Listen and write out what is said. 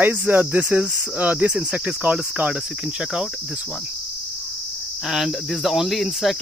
Guys, this insect is called Scardus. You can check out this one. And this is the only insect